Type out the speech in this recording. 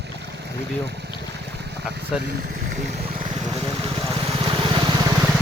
Video. अक्सर।